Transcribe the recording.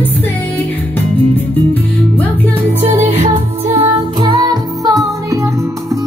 Say, welcome to the Hotel California.